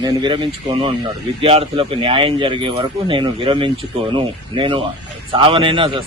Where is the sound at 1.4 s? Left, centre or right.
Centre.